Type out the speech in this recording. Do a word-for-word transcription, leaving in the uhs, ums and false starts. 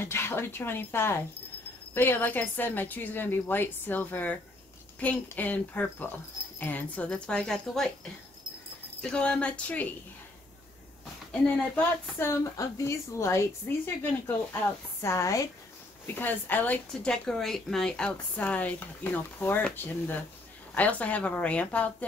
A dollar twenty-five. But yeah, like I said, my tree's gonna be white, silver, pink, and purple. And so that's why I got the white to go on my tree. And then I bought some of these lights. These are gonna go outside because I like to decorate my outside, you know, porch, and the I also have a ramp out there.